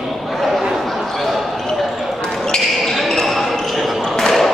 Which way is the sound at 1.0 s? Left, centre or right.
Centre.